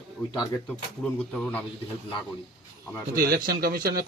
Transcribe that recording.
ওই টার্গেট তো পূরণ করতে পারবো না আমি যদি হেল্প না করি। আমরা কিন্তু ইলেকশন কমিশনের।